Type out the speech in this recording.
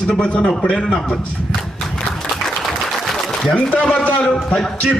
Bus అని అప్పుడైనా నమ్మచ్చు. ఎంత అబద్ధాలు, పచ్చి.